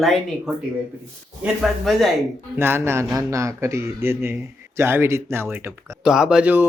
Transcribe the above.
Line ખોટી વાપરી, એની બાદ મજા આવી. ના ના ના ના કરી દેને. જો આવી રીતના હોય ટપકા. તો આ બાજુ.